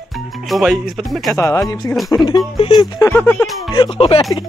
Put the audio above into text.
ओ भाई इस पर मैं कैसा आ रहा अजीब सी तरह। ओ बैठ गया।